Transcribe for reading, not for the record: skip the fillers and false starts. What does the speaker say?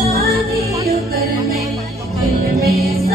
दिल में।